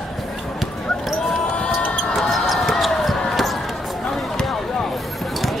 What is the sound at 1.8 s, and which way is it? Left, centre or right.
Basketball bounce, left.